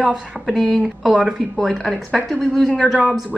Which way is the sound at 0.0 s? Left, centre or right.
Centre.